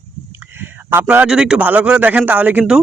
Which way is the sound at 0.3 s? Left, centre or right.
Right.